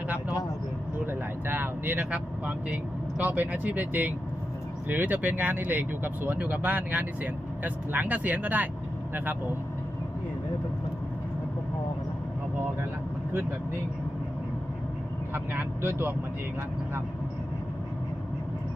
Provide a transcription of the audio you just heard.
นะครับเนาะดูหลาย ๆ เจ้านี่นะครับ ความจริงก็เป็นอาชีพได้จริง หรือจะเป็นงานอดิเรกอยู่กับสวนอยู่กับบ้านงานที่เสียงหลังเกษียณก็ได้นะครับผม นี่เห็นไหมมันพอๆกันแล้ว พอๆกันละมันขึ้นแบบนิ่ง ทำงานด้วยตัวของมันเองละนะครับ